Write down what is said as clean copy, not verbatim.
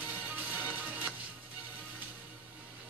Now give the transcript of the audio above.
(no speech)